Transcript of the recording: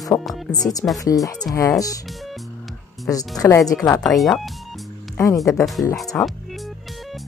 فوق نسيت ما فلحتهاش باش تدخل هذيك العطريه، هاني دابا فلحتها.